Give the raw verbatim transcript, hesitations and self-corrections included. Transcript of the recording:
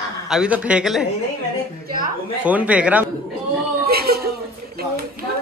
अभी तो फेंक ले। नहीं नहीं मैंने फोन फेंक रहा।